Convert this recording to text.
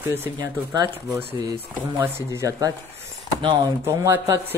Que c'est bientôt Pâques. Bon, pour moi c'est déjà Pâques. Non, pour moi Pâques c'est